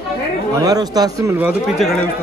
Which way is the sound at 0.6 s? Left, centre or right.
Centre.